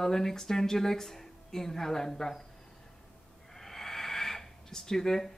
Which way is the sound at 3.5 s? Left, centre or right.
Centre.